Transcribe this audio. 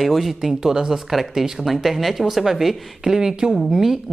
Hoje tem todas as características na internet e você vai ver que o Mi